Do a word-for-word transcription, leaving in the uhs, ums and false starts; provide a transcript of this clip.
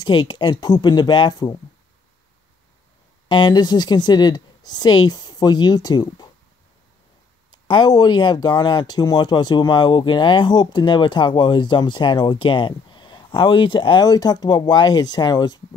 Cake and poop in the bathroom. And this is considered safe for YouTube. I already have gone on too much about Super Mario Logan, and I hope to never talk about his dumb channel again. I already, I already talked about why his channel is